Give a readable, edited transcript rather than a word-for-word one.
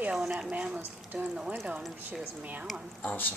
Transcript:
When that man was doing the window and she was meowing. I'm so.